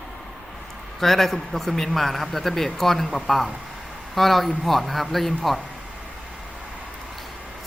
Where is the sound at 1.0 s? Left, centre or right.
Centre.